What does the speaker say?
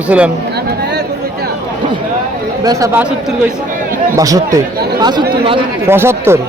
ছিলেন? বেচা 72 কইছে। 62? 75, 75। 75।